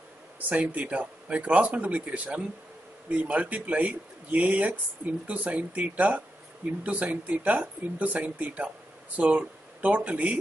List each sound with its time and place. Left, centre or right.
0.4 s speech: right